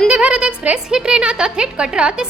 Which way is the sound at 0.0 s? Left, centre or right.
Centre.